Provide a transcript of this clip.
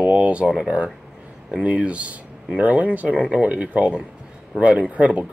Walls on it are. And these knurlings, I don't know what you call them, provide incredible